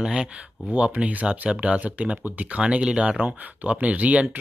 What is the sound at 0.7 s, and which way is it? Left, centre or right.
Speech, right.